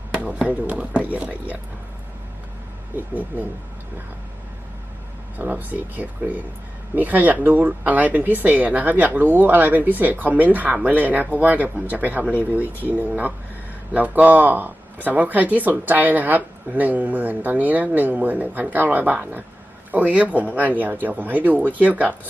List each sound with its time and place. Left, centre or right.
0.1 s a sound: centre
0.4 s speech: centre
2.9 s speech: right
5.4 s speech: right